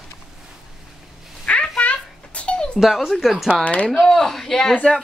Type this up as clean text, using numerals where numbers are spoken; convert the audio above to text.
That was a good time. Oh, yes. Was that